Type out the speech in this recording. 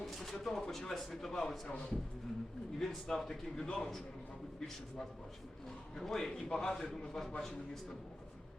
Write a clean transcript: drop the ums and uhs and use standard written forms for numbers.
Після того почалась світова оця от, і він став таким відомим, що, ну, мабуть, більше з вас бачили героя, і багато, я думаю, з вас бачили "Місто Бога".